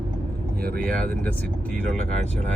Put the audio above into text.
ഈ റിയാദിന്റെ സിറ്റിയിലുള്ള കാഴ്ചകൾ.